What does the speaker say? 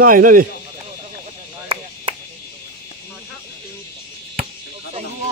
9 a ni.